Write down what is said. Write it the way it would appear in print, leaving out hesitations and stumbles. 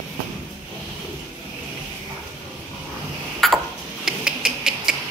(no speech)